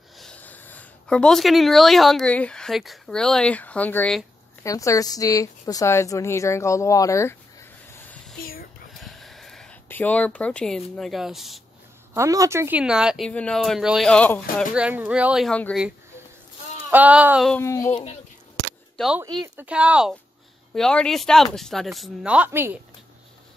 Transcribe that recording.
We're both getting really hungry, like really hungry and thirsty, besides when he drank all the water. Pure protein. Pure protein, I guess. I'm not drinking that, even though I'm really hungry. Don't eat the cow. We already established that it's not meat.